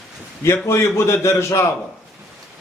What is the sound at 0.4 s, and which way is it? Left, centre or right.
Speech, left.